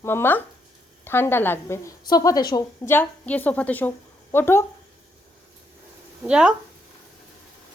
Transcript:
মাম্মা, ঠান্ডা লাগবে, সোফাতে শো, যাও গিয়ে সোফাতে শো, ওঠো, যাও।